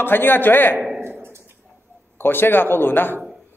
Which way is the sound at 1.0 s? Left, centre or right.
Right.